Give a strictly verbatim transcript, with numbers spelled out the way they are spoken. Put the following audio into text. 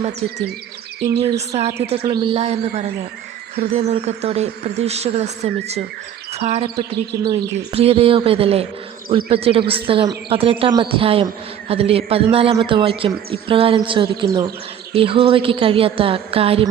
മധ്യത്തിൽ ഇനിയൊരു സാധ്യതകളുമില്ല എന്ന് പറഞ്ഞ് ഹൃദയനുറുക്കത്തോടെ പ്രതീക്ഷകൾ അസ്തമിച്ചു ഭാരപ്പെട്ടിരിക്കുന്നുവെങ്കിൽ, പ്രിയ ദൈവപൈതലേ, ഉൽപ്പത്തിയുടെ പുസ്തകം പതിനെട്ടാം അധ്യായം അതിന്റെ പതിനാലാമത്തെ വാക്യം ഇപ്രകാരം ചോദിക്കുന്നു: യഹോവയ്ക്ക് കഴിയാത്ത കാര്യം.